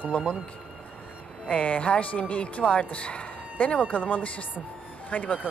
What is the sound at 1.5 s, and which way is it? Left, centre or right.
Speech, left.